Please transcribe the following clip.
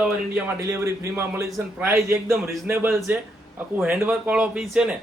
Over ઇન્ડિયામાં delivery ફ્રીમાં મળી જશે. પ્રાઇસ એકદમ રિઝનેબલ છે. આખું હેન્ડવર્ક વાળો પીસ છે ને.